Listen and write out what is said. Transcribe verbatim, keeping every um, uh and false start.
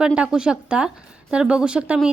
पण टाकू शकता. तर बघू शकता मी.